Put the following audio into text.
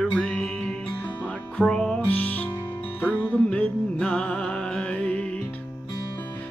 My cross through the midnight.